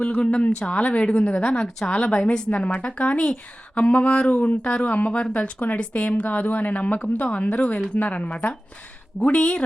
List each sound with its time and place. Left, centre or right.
0.2 s speech: left
1.5 s speech: centre
1.9 s speech: left